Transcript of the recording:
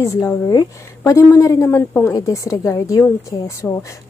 Lover, pwede mo na rin naman pong i-disregard yung keso.